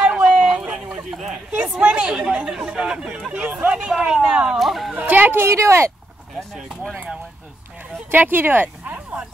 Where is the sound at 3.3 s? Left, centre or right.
Right.